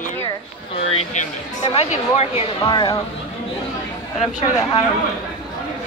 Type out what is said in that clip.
Here. Furry handbags. There might be more here tomorrow, but I'm sure they'll have them.